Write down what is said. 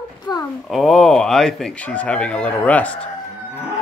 Oh, I think she's having a little rest.